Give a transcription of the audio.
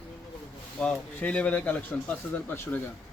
Wow, সেই লেভেলের collection, 5500 টাকা।